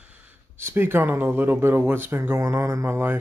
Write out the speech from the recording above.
Speak on a little bit of what's been going on in my life.